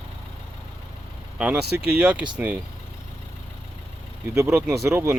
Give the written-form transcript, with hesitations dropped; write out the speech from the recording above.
А наскільки якісний і добротно зроблений.